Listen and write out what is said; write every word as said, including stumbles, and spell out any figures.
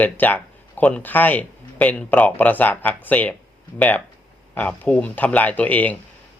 ดจากคนไข้เป็นปลอกประสาทอักเสบแบบ ภูมิทำลายตัวเอง